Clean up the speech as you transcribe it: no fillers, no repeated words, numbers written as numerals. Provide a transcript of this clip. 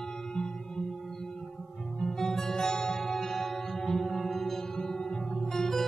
(no speech)